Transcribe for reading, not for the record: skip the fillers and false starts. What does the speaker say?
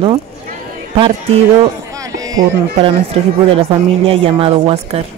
Partido para nuestro equipo de la familia llamado Huáscar.